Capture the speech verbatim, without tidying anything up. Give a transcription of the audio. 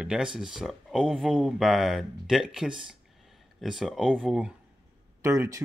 That's is an oval by Detkis. It's an oval thirty-two.